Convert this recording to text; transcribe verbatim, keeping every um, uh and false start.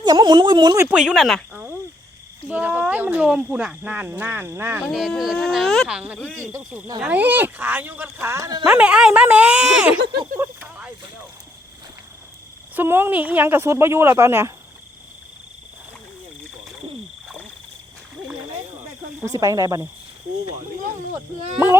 อย่ามาหมุนอุ้ยหมุนอุ้ยปุ๋ยอยู่นั่นน่ะ เอ้า ดีแล้วเขาเกี่ยว มันโลมพูน่ะนั่นนั่นนั่น นี่แน่เธอถ้าน้ำขังอะที่จริงต้องสูบน้ำ ขายุ่งกันขานั่น มาแม่ไอ้ายมาแม่สมองนี่อีหยังกระสุดบ่อยู่แล้วตอนเนี้ยกูสิไปจั่งใดบัดนี้ กูบอก ลงหมดเพื่อน มึงล